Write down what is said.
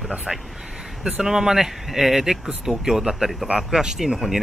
ください。で、そのままね、デックス東京だったりとか、アクアシティの方にね、